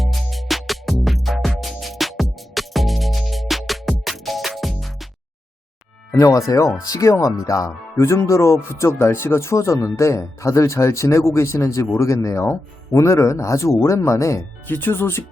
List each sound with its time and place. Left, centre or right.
0.0 s music: centre
6.1 s speech: left
6.5 s speech: left
7.9 s speech: left
11.9 s speech: left
12.4 s speech: left
14.7 s speech: left